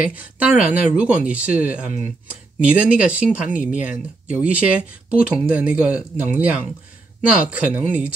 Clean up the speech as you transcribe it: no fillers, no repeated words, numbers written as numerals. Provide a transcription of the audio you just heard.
当然呢，如果你是你的那个星盘里面有一些不同的那个能量，那可能你。